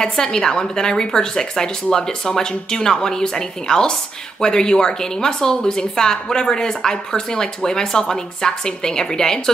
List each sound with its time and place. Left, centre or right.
0.0 s a woman's voice: left